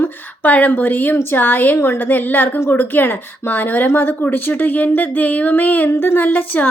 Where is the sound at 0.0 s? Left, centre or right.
Left.